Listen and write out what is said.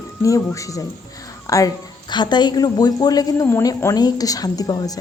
নিয়ে বসে যাই। আর খাতায় এগুলো বই পড়লে কিন্তু মনে অনেকটা শান্তি পাওয়া যায়।